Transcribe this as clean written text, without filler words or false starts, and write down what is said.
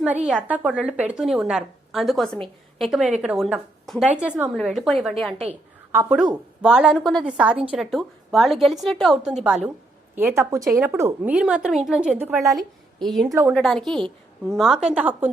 మరి ఈ అత్త కోడళ్ళు పెడుతూనే ఉన్నారు. అందుకోసమే ఇక మేము ఇక్కడ ఉండం, దయచేసి మమ్మల్ని వెళ్ళిపోనివ్వండి అంటే అప్పుడు వాళ్ళు అనుకున్నది సాధించినట్టు, వాళ్ళు గెలిచినట్టు అవుతుంది బాలు. ఏ తప్పు చేయనప్పుడు మీరు మాత్రం ఇంట్లోంచి ఎందుకు వెళ్ళాలి? ఈ ఇంట్లో ఉండడానికి మాకెంత హక్కు?